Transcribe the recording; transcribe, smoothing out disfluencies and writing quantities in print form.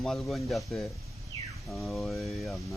কমালগঞ্জ আছে, ওই আপনার।